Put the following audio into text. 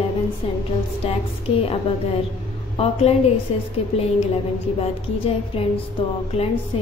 11 central stags के। अब अगर ऑकलैंड एसेस के प्लेइंग 11 की बात की जाए फ्रेंड्स, तो ऑकलैंड से।